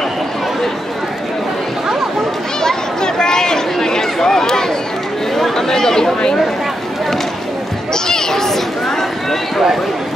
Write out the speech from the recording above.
I'm gonna go behind. Yes!